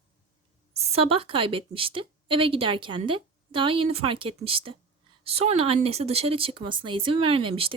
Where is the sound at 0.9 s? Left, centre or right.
Right.